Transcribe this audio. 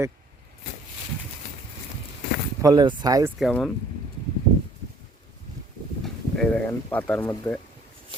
ফলের সাইজ কেমন, এই দেখেন পাতার মধ্যে।